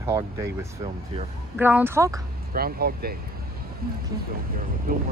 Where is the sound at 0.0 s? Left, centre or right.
Centre.